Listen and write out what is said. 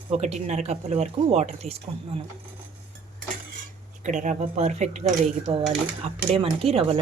1.5 కప్పుల వరకు వాటర్ తీసుకుంటున్నాను. ఇక్కడ రవ్వ పర్ఫెక్ట్గా వేగిపోవాలి, అప్పుడే మనకి రవ్వ.